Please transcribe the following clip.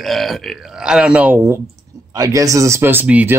I don't know. I guess this is supposed to be